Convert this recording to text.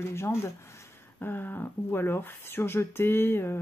Légende, ou alors surjeter.